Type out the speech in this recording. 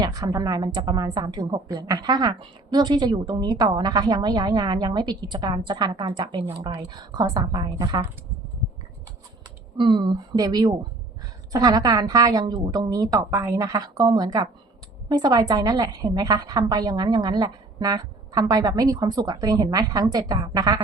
คำทำนายมันจะประมาณ 3-6 เดือนอะถ้าหากเลือกที่จะอยู่ตรงนี้ต่อนะคะ ยังไม่ย้ายงานยังไม่ปิดกิจการสถานการณ์จะเป็นอย่างไร ขอสามใบนะคะ Devil สถานการณ์ถ้ายังอยู่ตรงนี้ต่อไปนะคะ ก็เหมือนกับ ไม่สบายใจนั่นแหละเห็นไหมคะทำไปอย่างนั้นอย่างนั้นแหละนะทำไปแบบไม่มีความสุขอะตัวเองเห็นไหมทั้งเจ็ดดาบนะคะ